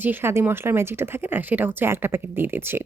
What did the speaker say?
যে স্বাদে মশলার ম্যাজিকটা থাকে না, সেটা হচ্ছে একটা প্যাকেট দিয়ে দিচ্ছি।